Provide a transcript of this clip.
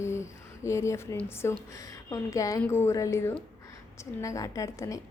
Area friends, ಅವ್ನ gang ಊರಲ್ಲಿದು. ಚೆನ್ನಾಗಿ ಆಟ ಆಡ್ತಾನೆ.